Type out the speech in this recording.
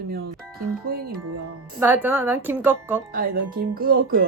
김후행이 뭐야? 나였잖아. 난 김꺾어. 아니, 넌 김끄어끄어.